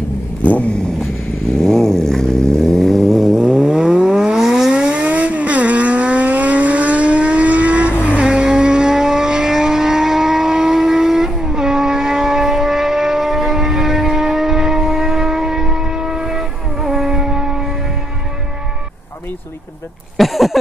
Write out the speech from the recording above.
I'm easily convinced.